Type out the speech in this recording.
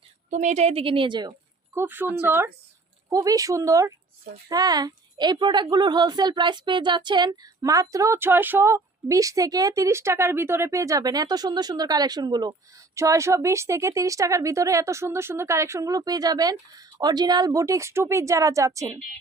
তুমি এটা এদিকে নিয়ে যেও। খুব সুন্দর, খুবই সুন্দর। হ্যাঁ, এই প্রোডাক্টগুলোর হোলসেল প্রাইস পেয়ে যাচ্ছেন মাত্র 620 থেকে 30 টাকার ভিতরে পেয়ে যাবেন এত সুন্দর সুন্দর কালেকশনগুলো। 620 থেকে 30 টাকার ভিতরে এত সুন্দর সুন্দর কালেকশনগুলো পেয়ে যাবেন। Original boutiques two piece যারা চাচ্ছেন।